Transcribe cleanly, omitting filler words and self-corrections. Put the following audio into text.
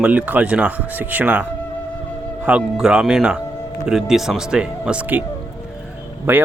ಮಲ್ಲಿಕಾರ್ಜುನ ಶಿಕ್ಷಣ ಹಾಗೂ ಗ್ರಾಮೀಣ ಅಭಿವೃದ್ಧಿ ಸಂಸ್ಥೆ, ಮಸ್ಕಿ. ಭಯ.